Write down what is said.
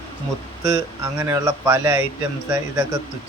മുത്ത്, അങ്ങനെയുള്ള പല ഐറ്റംസ് ഇതൊക്കെ.